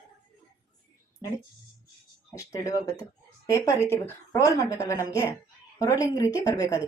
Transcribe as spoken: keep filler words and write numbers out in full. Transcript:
ನೋಡಿ ಎಷ್ಟು ತೆಳುವಾಗಿ ಬಂತು. ಪೇಪರ್ ರೀತಿ ಇರ್ಬೇಕು, ರೋಲ್ ಮಾಡಬೇಕಲ್ವ ನಮಗೆ, ರೋಲಿಂಗ್ ರೀತಿ ಬರಬೇಕು ಅದು.